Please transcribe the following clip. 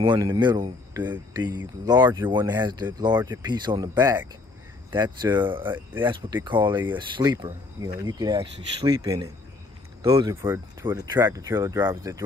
One in the middle, the larger one that has the larger piece on the back, that's what they call a sleeper. You know, you can actually sleep in it. Those are for the tractor trailer drivers that